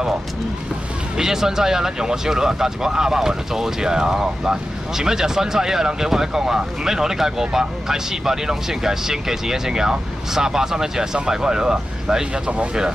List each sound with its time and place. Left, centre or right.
1.1 s speech: centre